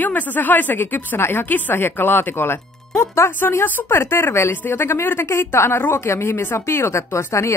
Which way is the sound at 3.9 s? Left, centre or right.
Left.